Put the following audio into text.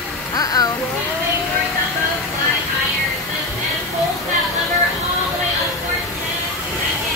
Uh-oh. Fly higher. Lift and hold that lever all the way up for 10 seconds.